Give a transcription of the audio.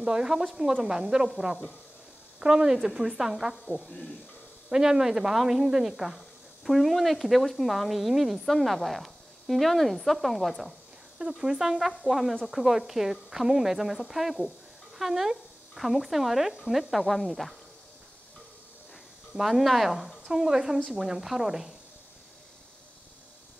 너 하고 싶은 거 좀 만들어 보라고. 그러면 이제 불상 깎고. 왜냐하면 이제 마음이 힘드니까. 불문에 기대고 싶은 마음이 이미 있었나 봐요. 인연은 있었던 거죠. 그래서 불상 깎고 하면서 그거 이렇게 감옥 매점에서 팔고 하는 감옥 생활을 보냈다고 합니다. 만나요. 1935년 8월에.